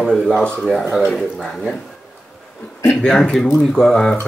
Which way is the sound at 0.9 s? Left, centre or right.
Centre.